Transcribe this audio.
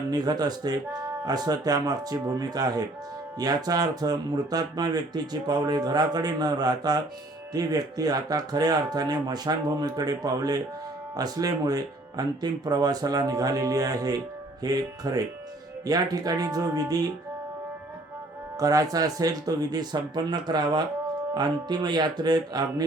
निघत असते, असं त्यामागची भूमिका आहे. याचा अर्थ मृतात्मा व्यक्तीची पावले घराकडे न राहता ती व्यक्ती आता खऱ्या अर्थाने मशानभूमीकडे पावले असल्यामुळे अंतिम प्रवासाला निघालेली आहे, हे खरे. या ठिकाणी जो विधी करायचा असेल तो विधी संपन्न करावा. अंतिम यात्रेत अग्नि.